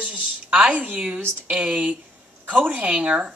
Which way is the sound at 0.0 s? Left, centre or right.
Right.